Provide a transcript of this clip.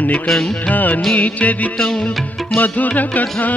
మణికంఠ నీ చరితం మధుర కథ.